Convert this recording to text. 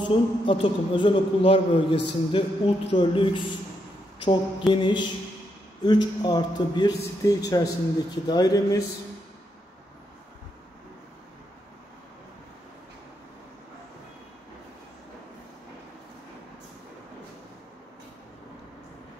Atakum Özel Okullar Bölgesi'nde ultra lüks, çok geniş 3+1 site içerisindeki dairemiz.